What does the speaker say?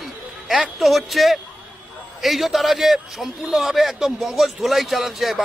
এক তো হচ্ছে এই যে তারা যে সম্পূর্ণভাবে একদম মগজ ধোলাই চালাতে চায়।